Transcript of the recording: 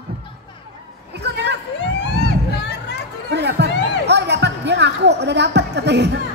Ikut, ikut. Udah dapat. Oh, udah dapat. Dia ngaku udah dapat katanya.